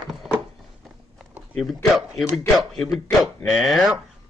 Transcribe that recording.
Here we go, here we go, here we go. Now.